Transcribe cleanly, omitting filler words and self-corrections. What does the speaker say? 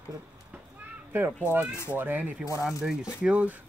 Got a pair of pliers is quite handy if you want to undo your skewers.